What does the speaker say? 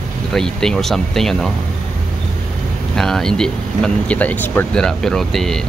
Rating or something, ano. Hindi man kita expert dira, pero ti.